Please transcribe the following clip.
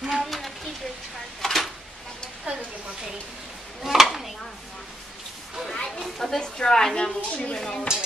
Let this dry and then we'll shoot it all.